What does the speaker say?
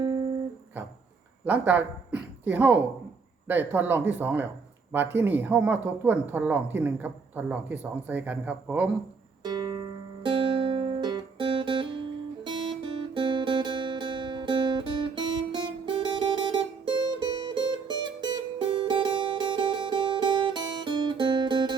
ครับ หลังจาก ที่เฮาได้ท่อนร้องที่สองแล้ว บาดที่นี่เฮามาทบทวนท่อนร้องที่หนึ่งครับท่อนร้องที่สองใส่กันครับผม